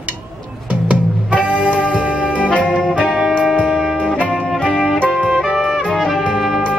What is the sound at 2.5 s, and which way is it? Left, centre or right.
Music, left.